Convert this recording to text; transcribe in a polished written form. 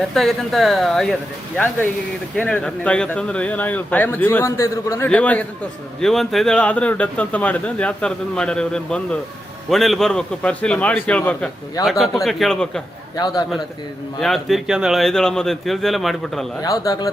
Death ಆಗೈತೆ ಅಂತ ಆಗ್ಯದ ರೀ. ಹ್ಯಾಂಗ ಈಗ ಇದಕ್ಕೆ ಏನು ಹೇಳ್ತೀರಿ? ಡೆತ್ ಆಗತ್ತಂದ್ರೆ ಏನಾಗಿಲ್ಲ. ಆಯಮ್ಮ ಜೀವಂತ ಇದ್ರು ಕೂಡ ಡೆತ್ ಆಗೈತೆ ಅಂತ ತೋರ್ಸಿದ್ರು. ಜೀವಂತ ಇದ್ದಾಳ, ಆದ್ರೆ ಡೆತ್ ಅಂತ ಮಾಡಿದ್ರೆ ಯಾವ ಥರದಿಂದ ಮಾಡ್ಯಾರ ಇವ್ರೇನು? ಬಂದು ಓಣಿಲಿ ಬರ್ಬೇಕು, ಪರಿಶೀಲನೆ ಮಾಡಿ ಕೇಳ್ಬೇಕ, ಅಕ್ಕಪಕ್ಕ ಕೇಳ್ಬೇಕ. ಯಾವ ದಾಖಲಾತಿ? ಯಾವ ತೀರ್ಕೆ ಅಂದಳ ಐದಳ ಅನ್ನೋದನ್ನ ತಿಳಿದೆಲ್ಲ ಮಾಡಿಬಿಟ್ರಲ್ಲ. ಯಾವ ದಾಖಲಾತಿ?